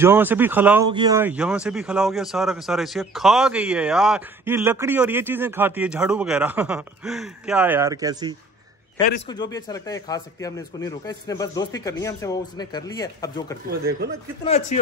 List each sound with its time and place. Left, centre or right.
0.0 s a man's voice: centre
9.3 s speech: centre
13.7 s speech: right
14.4 s speech: left